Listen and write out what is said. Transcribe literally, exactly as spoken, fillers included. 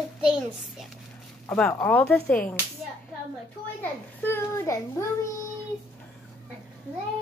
Things. About all the things. Yeah, about my toys and food and movies and play.